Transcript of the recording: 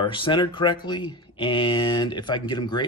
Are centered correctly, and if I can get them great.